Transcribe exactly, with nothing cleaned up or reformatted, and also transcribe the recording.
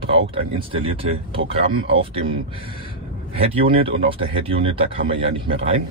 Braucht ein installiertes Programm auf dem Head Unit und auf der Head Unit, da kann man ja nicht mehr rein.